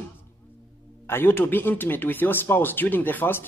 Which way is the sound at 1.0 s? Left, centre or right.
Left.